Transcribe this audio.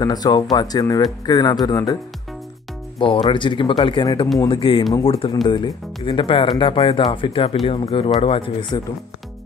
തന്നെ stop watch എന്നിവയൊക്കെ ഇതിനകത്ത് വരുന്നുണ്ട്. ബോറടിച്ചിരിക്കുമ്പോൾ കളിക്കാനായിട്ട് 3 ഗെയിമും കൊടുത്തിട്ടുണ്ട് ഇതിൽ. ഇതിന്റെ പേരന്റ് ആപ്പായ ദാഫിറ്റ് ആപ്പിൽ നമുക്ക് ഒരുപാട് വാച്ച് ഫേസ് കിട്ടും.